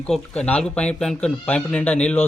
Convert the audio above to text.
ఇంకొక 4 పైప్ నిండా నీళ్ళు.